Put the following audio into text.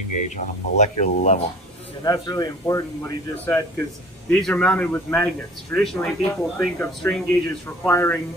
Gauge on a molecular level. And that's really important what he just said, because these are mounted with magnets. Traditionally, people think of strain gauges requiring